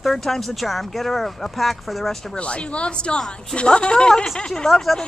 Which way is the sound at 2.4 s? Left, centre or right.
Left.